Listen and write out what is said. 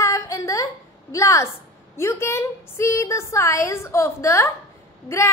Have in the glass. You can see the size of the